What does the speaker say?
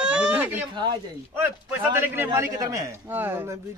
खा जाई। ओए, पैसा देने के लिए मालिक इधर में है।